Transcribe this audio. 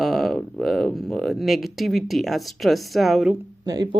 Negativity, ആ stress, ആ ഒരു ഇപ്പോൾ.